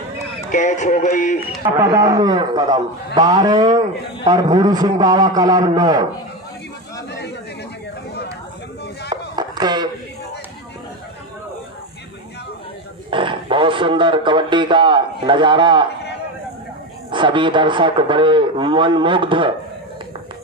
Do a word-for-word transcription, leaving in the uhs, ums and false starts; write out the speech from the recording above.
Catch हो गई। पदम पदम बारह और भूरी सिंह बाबा कलम नौ। बहुत सुंदर कबड्डी का नजारा, सभी दर्शक बड़े मनमुग्ध।